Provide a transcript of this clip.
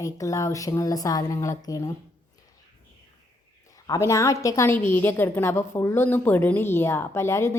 അതിക്കുള്ള ആവശ്യങ്ങളുള്ള സാധനങ്ങളൊക്കെയാണ്. അപ്പം ഞാൻ ഒറ്റയ്ക്കാണ് ഈ വീഡിയോ ഒക്കെ എടുക്കുന്നത്. അപ്പോൾ ഫുള്ളൊന്നും പെടണില്ല. അപ്പോൾ എല്ലാവരും ഇത്.